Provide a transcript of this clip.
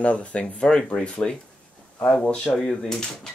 Another thing, very briefly, I will show you the